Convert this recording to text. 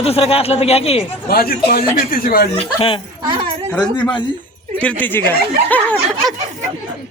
दुसरं काय असलं तर घ्या की. भाजीत भाजी, मेथीची भाजी. हा. रजनी माझी. तीर्थीची का?